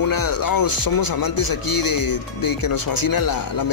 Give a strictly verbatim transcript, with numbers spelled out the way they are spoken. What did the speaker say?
Una, oh, somos amantes aquí de, de que nos fascina la, la